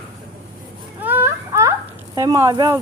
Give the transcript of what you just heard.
Hem mavi al.